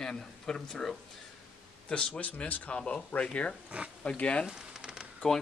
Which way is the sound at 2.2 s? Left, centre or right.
Left.